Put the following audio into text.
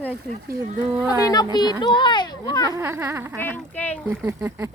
สื้อชูชีพด้วย มีนกหวีดด้วยว้าเก่งเก่ง.